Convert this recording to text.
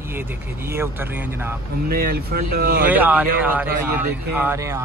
ये देखे जी, ये उतर रहे हैं जनाब। हमने एलिफेंट ये आ रहे हैं, आ रहे हैं, ये देखें। आ रहे हैं।